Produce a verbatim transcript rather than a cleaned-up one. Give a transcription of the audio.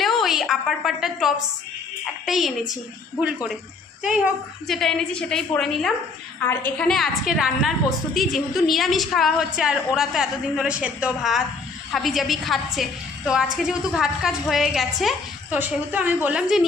ওই আপার পার্টটার টপস একটাই এনেছি ভুল করে। যাই হোক, যেটা এনেছি সেটাই পরে নিলাম। আর এখানে আজকে রান্নার প্রস্তুতি, যেহেতু নিরামিষ খাওয়া হচ্ছে আর ওরা তো এতদিন ধরে সেদ্ধ ভাত হাবিজাবি খাচ্ছে, তো আজকে যেহেতু ঘাট কাজ হয়ে গেছে, তো সেহেতু আমি বললাম যে।